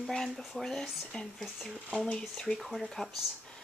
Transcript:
Brand before this, and for only 3/4 cups.